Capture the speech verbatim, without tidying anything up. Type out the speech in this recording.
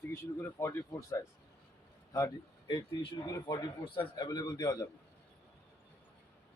থেকে শুরু করে forty four size, thirty eight থেকে শুরু করে forty four size available দেওয়া যাবে।